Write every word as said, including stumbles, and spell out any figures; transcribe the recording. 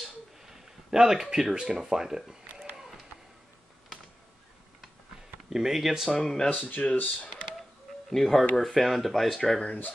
Now the computer is gonna find it. You may get some messages, new hardware found, device driver.